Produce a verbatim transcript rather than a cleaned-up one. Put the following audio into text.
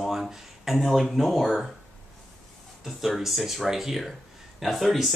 On, and they'll ignore the thirty-six right here. Now thirty-six.